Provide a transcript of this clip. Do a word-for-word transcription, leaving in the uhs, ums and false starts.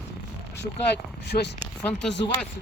шукати щось, фантазувати.